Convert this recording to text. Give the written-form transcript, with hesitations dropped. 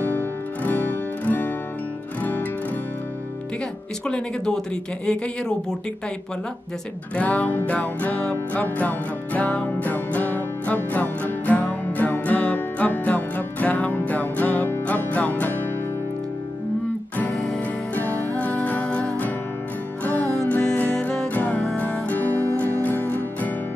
ठीक है, इसको लेने के दो तरीके हैं। एक है ये रोबोटिक टाइप वाला, जैसे down down up up down up down down up up down up down down up up down up down down up up down up. तेरा होने लगा हूँ।